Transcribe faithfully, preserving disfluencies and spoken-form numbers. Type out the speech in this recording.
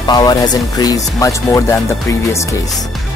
Power has increased much more than the previous case.